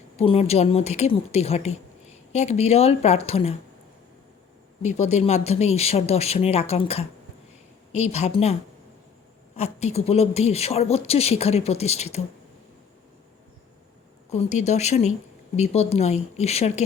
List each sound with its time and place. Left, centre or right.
0.2 s speech: left
4.8 s speech: left
9.6 s speech: left
14.3 s speech: left